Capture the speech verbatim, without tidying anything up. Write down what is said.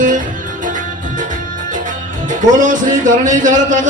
બોલો શ્રી ધરણીધર.